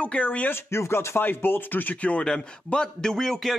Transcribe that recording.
Carriers, you've got 5 bolts to secure them, but the wheel carrier